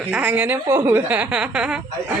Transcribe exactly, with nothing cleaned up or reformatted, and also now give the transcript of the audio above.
അങ്ങനെ പോവുക.